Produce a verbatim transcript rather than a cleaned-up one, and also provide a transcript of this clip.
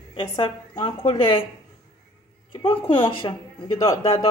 Essa uma colher, tipo uma concha de do, da.